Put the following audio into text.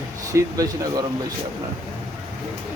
শীত বেশি না গরম বেশি আপনার?